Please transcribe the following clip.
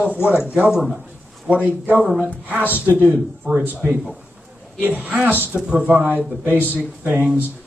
What a government has to do for its people. It has to provide the basic things.